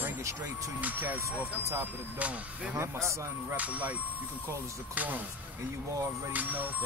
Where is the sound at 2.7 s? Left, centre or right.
Right.